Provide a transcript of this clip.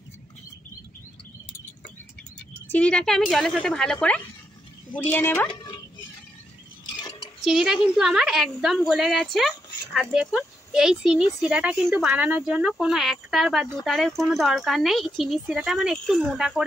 চিনিটাকে আমি জলের সাথে ভালো করে গুলিয়ে নেব। চিনিটা কিন্তু আমার একদম গলে গেছে। আর দেখুন, এই চিনির শিরাটা কিন্তু বানানোর জন্য কোনো একতার বা দুতারের কোনো দরকার নেই। চিনির শিরাটা মানে একটু মোটা করে।